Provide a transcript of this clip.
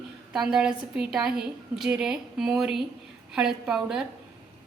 तांदळाचं पीठ आहे, जिरे, मोहरी, हळद पावडर.